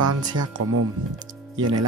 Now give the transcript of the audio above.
Infancia común y en el.